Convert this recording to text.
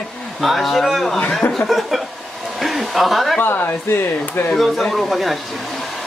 아, 싫어요. 안 할 거예요. 아, 안 할 거예요. 5, 6, 7, 동영상으로 확인하시죠.